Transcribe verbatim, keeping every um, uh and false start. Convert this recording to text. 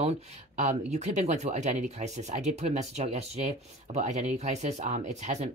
Um, you could have been going through identity crisis. I did put a message out yesterday about identity crisis. Um, it hasn't.